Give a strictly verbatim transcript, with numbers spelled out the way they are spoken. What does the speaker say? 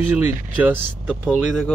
Usually just the pulley that goes.